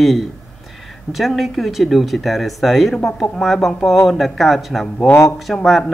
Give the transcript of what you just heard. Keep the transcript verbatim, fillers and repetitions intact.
អញ្ចឹងនេះគឺជាដួងជតារាសីរបស់ពុកម៉ែបងប្អូនដែលកើតឆ្នាំវក។ ខ្ញុំបាទ។